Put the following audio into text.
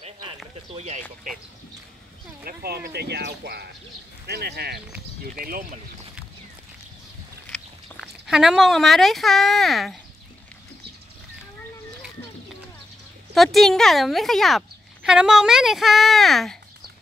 ไม้ห่านมันจะตัวใหญ่กว่าเป็ด และคอมันจะยาวกว่า นั่นน่ะห่านอยู่ในร่มอ่ะลูก หันมามองออกมาด้วยค่ะ ตัวจริงค่ะแต่มันไม่ขยับหันมามองแม่หน่อยค่ะ